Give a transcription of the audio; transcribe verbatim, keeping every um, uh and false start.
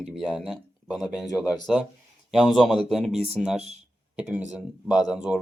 Gibi yani bana benziyorlarsa yalnız olmadıklarını bilsinler. Hepimizin bazen zor.